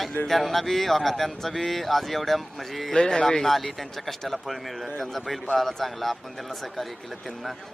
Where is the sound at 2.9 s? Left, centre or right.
Left.